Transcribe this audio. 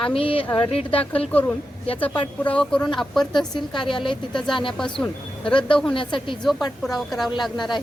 आम्ही रीट दाखल करून याचा पाठपुरावा करून अप्पर तहसील कार्यालय तिथं जाण्यापासून रद्द होण्यासाठी जो पाठपुरावा करावा लागणार आहे.